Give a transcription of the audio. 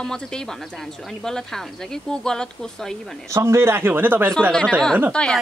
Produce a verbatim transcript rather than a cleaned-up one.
म चाहिँ त्यही भन्न चाहन्छु। अनि बल्ल थाहा हुन्छ कि को गलत को सही भनेर। सँगै राख्यो भने तपाईँहरू कुरा गर्न तयार होइन? तयार।